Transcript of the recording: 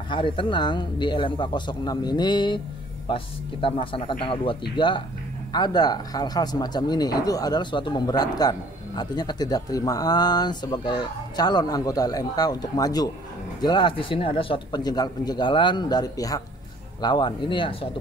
Hari tenang di LMK 06 ini pas kita melaksanakan tanggal 23 ada hal-hal semacam ini, itu adalah suatu memberatkan, artinya ketidakterimaan sebagai calon anggota LMK untuk maju. Jelas di sini ada suatu penjegalan-penjegalan dari pihak lawan. Ini ya suatu